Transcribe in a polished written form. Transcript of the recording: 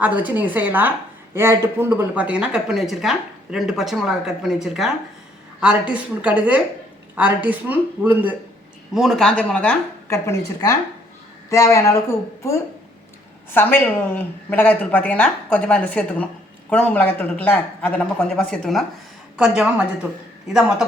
அதை வச்சு நீங்கள் செய்யலாம். 7-8 பூண்டு பல் பார்த்தீங்கன்னா கட் பண்ணி வச்சுருக்கேன். 2 பச்சை மிளகா கட் பண்ணி வச்சுருக்கேன். அரை டீஸ்பூன் கடுகு, அரை டீஸ்பூன் உளுந்து, 3 காஞ்ச மிளகா கட் பண்ணி வச்சுருக்கேன். தேவையான அளவுக்கு உப்பு, சமையல் மிளகாய்த்தூள் பார்த்தீங்கன்னா கொஞ்சமாக இதில் சேர்த்துக்கணும். குழம்பு மிளகாய்த்தூள் இருக்குல்ல, அதை நம்ம கொஞ்சமாக சேர்த்துக்கணும். கொஞ்சமாக மஞ்சத்தூள். இதான் மொத்த.